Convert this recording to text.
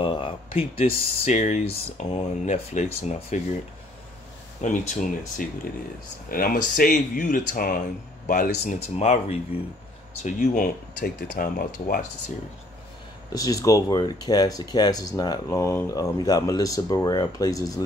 I peeped this series on Netflix and I figured, let me tune in and see what it is. And I'm going to save you the time by listening to my review so you won't take the time out to watch the series. Let's just go over the cast. The cast is not long. You got Melissa Barrera plays as